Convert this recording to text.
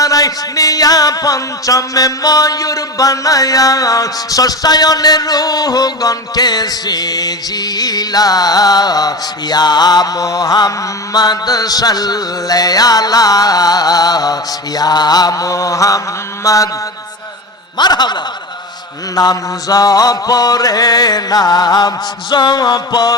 নিয়া পঞ্চমে ময়ূর বানায়া ষষ্ঠায়নে রূহগণকে সিজিলা। ইয়া মুহাম্মদ সাল্লাল্লাহু আলা, ইয়া মুহাম্মদ, মারহাবা। নাম জপরে নাম জপ।